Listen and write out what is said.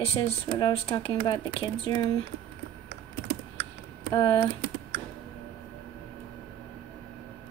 This is what I was talking about, the kids' room.